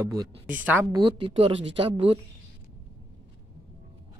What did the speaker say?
Dicabut, itu harus dicabut.